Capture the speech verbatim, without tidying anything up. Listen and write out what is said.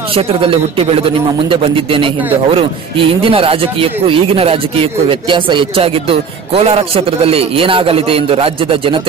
ಕ್ಷೇತ್ರದಲ್ಲಿ ಹುಟ್ಟಿ ಬೆಳೆದು ನಿಮ್ಮ ಮುಂದೆ ಬಂದಿದ್ದೇನೆ ಎಂದು ಅವರು ಈ ಹಿಂದಿನ ರಾಜಕೀಯಕ್ಕೂ ಈಗಿನ ರಾಜಕೀಯಕ್ಕೂ ವ್ಯತ್ಯಾಸ ಹೆಚ್ಚಾಗಿದ್ದು, ಕೋಲಾರ ಕ್ಷೇತ್ರದಲ್ಲಿ ಏನಾಗಲಿದೆ ಎಂದು ರಾಜ್ಯದ ಜನತೆ.